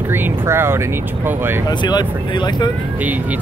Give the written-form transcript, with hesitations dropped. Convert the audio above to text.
Green proud and eat Chipotle. Does he like it? He eats.